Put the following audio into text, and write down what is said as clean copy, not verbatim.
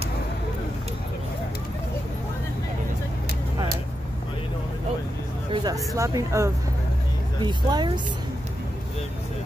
Alright. Oh, there's that slapping of the flyers.